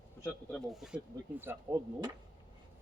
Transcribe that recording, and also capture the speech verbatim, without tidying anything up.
Спочатку треба опустити до кінця одну.